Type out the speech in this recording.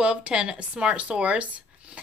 1210 Smart Source.